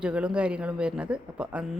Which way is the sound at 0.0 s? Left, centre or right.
Centre.